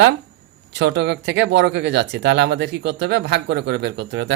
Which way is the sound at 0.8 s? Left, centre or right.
Right.